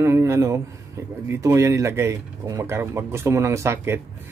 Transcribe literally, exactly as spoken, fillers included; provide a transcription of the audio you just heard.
Ano, dito mo yan ilagay kung magkaroon, mag gusto mo ng socket.